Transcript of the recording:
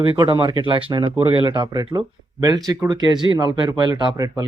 వికోట మార్కెట్లో ఆక్షన్ అయిన కూరగాయల టాప్ రేట్లు. బెల్ట్ చిక్కుడు కేజీ 40 రూపాయలు టాప్ రేట్.